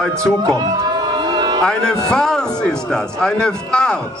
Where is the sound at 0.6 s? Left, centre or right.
Right.